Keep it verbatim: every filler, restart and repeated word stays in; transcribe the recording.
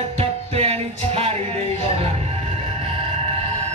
ତତେ ଆଣି ଛାଡ଼ି ଦେଇଗଲା।